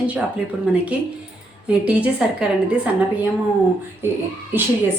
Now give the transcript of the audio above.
షాప్లో ఇప్పుడు మనకి టీజీ సర్కార్ అనేది సన్న బియ్యము ఇష్యూ చేస్తుంది.